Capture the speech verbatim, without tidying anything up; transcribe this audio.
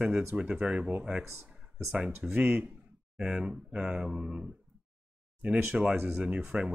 It with the variable x assigned to v and um, initializes a new frame.